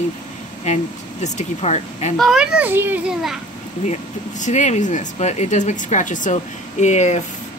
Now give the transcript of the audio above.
And the sticky part. And but we're just using that. Yeah, today I'm using this, but it does make scratches. So if